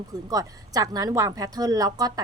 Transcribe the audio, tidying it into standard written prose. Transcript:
ผืนก่อน จากนั้นวาง pattern แล้วก็ตัด